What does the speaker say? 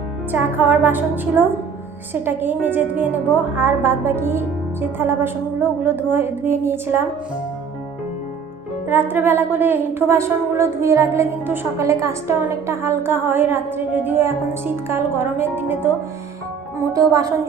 চা খাওয়ার বাসন ছিল, সেটাকেই মেজে ধুয়ে নেব। আর বাদবাকি যে থালা বাসনগুলো ওগুলো ধুয়ে নিয়েছিলাম। রাত্রেবেলা করে এঁঠো বাসনগুলো ধুয়ে রাখলে কিন্তু সকালে কাজটা অনেকটা হালকা হয়। রাত্রে যদিও এখন শীতকাল, গরমের দিনে তো মোটেও বাসন।